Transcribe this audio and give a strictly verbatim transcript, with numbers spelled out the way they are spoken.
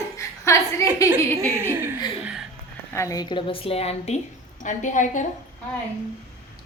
हसरे. आणि इकडे बसले आंटी. आंटी, हाय करा. हाय.